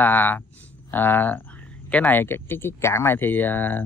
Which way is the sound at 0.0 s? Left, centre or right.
Centre.